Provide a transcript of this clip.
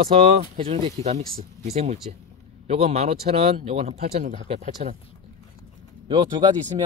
해주는 게 기가믹스 미생물제. 요건 15,000원, 요건 한 8,000원 정도 할거예요. 8,000원. 요 두 가지 있으면.